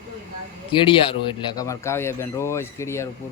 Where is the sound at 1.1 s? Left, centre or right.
Centre.